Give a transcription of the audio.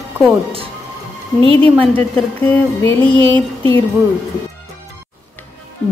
Court, நீதிமன்றத்திற்கு வெளியே தீர்வு.